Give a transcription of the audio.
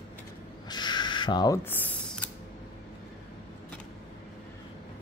Schaut's.